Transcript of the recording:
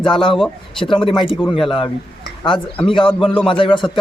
जायला हवं, क्षेत्रामध्ये माहिती करून घ्यायला हवी. आज मी गावात बनलो, माझा एवढा सत्कार.